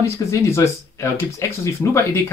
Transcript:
Nicht gesehen. Die gibt es exklusiv nur bei Edeka.